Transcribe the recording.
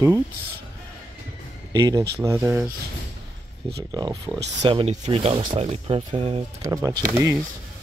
Boots, 8-inch leathers. These are going for $73, slightly perfect. Got a bunch of these.